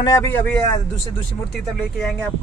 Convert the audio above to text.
अभी अभी दूसरी दूसरी मूर्ति की तरफ लेके जाएंगे आपको।